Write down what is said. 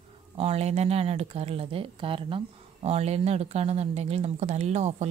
Online തന്നെയാണ് എടുക്കാറുള്ളത്. കാരണം ഓൺലൈനിൽ നിന്ന് എടുക്കുകയാണെന്നുണ്ടെങ്കിൽ നമുക്ക് നല്ല ഓഫറിൽ.